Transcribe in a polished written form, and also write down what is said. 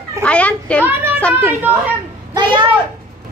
Ayan, tell something. I know him.